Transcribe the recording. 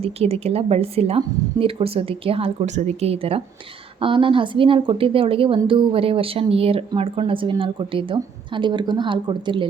ಇದಕ್ಕೆಲ್ಲ ಬಳಸಿಲ್ಲ, ನೀರು ಕುಡಿಸೋದಕ್ಕೆ, ಹಾಲು ಕುಡಿಸೋದಕ್ಕೆ ಈ ಥರ. ನಾನು ಹಸುವಿನ ಹಾಲು ಕೊಟ್ಟಿದ್ದೆ ಅವಳಿಗೆ 1.5 ವರ್ಷ ನಿಯರ್ ಮಾಡ್ಕೊಂಡು ಹಸುವಿನ ಹಾಲು ಕೊಟ್ಟಿದ್ದು. ಅಲ್ಲಿವರೆಗೂ ಹಾಲು ಕೊಡ್ತಿರ್ಲಿಲ್ಲ.